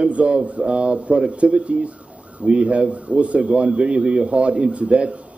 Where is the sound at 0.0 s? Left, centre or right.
Right.